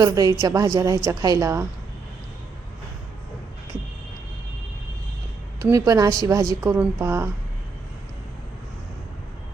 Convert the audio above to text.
करडईच्या भाज्या राहायच्या खायला. तुम्ही पण अशी भाजी करून पहा.